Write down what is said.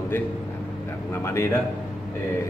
Donde, de alguna manera,